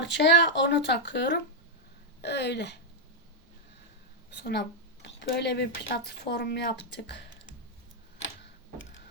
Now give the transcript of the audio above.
Parçaya onu takıyorum. Öyle. Sonra böyle bir platform yaptık.